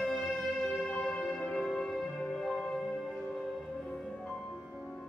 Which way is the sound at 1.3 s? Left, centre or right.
Centre.